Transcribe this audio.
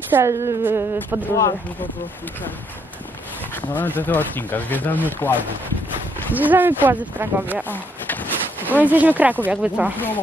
Cel podróży. Po prostu cel. No, tytuł odcinka, zwiedzamy płazy. Zwiedzamy płazy w Krakowie, o. Bo jesteśmy Kraków, jakby co.